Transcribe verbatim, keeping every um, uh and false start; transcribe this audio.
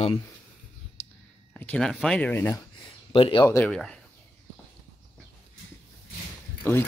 Um, I cannot find it right now. But, oh, there we are. We